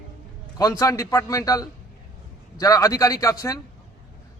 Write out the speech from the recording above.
Concern departmental যারা আধিকারিক আছেন।